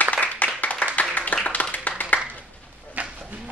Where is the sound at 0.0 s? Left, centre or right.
Left.